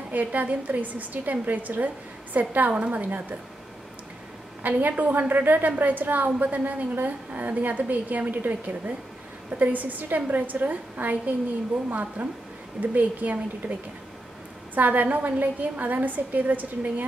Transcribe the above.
ഏറ്റവും ആദ്യം 360 temperature set ആവണം അതിനകത്ത്. അല്ലെങ്കിൽ 200 ടെമ്പറേച്ചർ ആവുമ്പോൾ തന്നെ നിങ്ങൾ അതിനകത്ത് ബേക്ക് ചെയ്യാൻ വേണ്ടിയിട്ട് വെക്കരുത്. അപ്പോൾ 360 ടെമ്പറേച്ചർ ആയി കഴിഞ്ഞ് കഴിയുമ്പോൾ മാത്രം ഇത് ബേക്ക് ചെയ്യാൻ വേണ്ടിയിട്ട് വെക്കാം. സാധാരണ ഓവനിലേക്ക് അതങ്ങനെ സെറ്റ് ചെയ്ത് വെച്ചിട്ടുണ്ടെങ്കിൽ.